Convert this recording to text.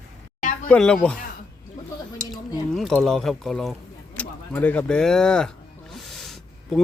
เปิ้นแล้วบ่ เกาเหลาครับเกาเหลา มาเลยครับเด้อ